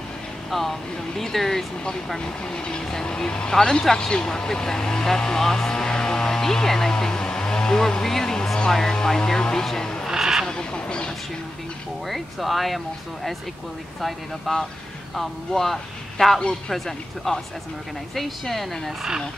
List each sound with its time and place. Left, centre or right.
0.5 s speech: centre
2.1 s speech: left
10.0 s a sound: centre
10.4 s a sound: centre
12.1 s speech: centre
14.5 s a man's voice: centre
16.3 s speech: left
16.7 s speech: centre